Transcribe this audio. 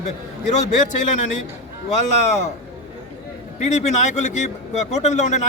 ఈరోజు బేర్ చేయలేనని వాళ్ళ టీడీపీ నాయకులకి, కూటమిలో ఉండే.